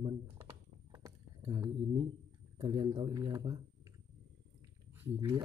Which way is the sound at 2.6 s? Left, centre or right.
Centre.